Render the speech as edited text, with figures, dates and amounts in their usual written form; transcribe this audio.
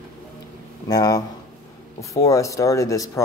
Now, before I started this